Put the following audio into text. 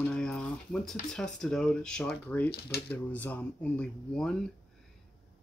When I went to test it out, it shot great, but there was only one